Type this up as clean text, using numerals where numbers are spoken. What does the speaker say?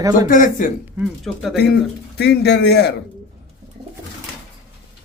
চোখটা দেখছেন? চোখটা দেখেন। তিনটা রেয়ার।